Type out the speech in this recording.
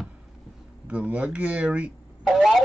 Good luck, Gary.